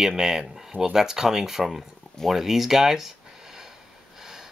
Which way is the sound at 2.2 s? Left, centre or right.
Centre.